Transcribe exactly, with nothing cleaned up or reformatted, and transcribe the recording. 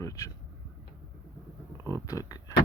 Короче, отак.